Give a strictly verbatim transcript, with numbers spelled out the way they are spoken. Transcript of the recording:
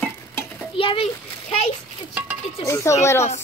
You haven't taste. It's, it's a, It's a little.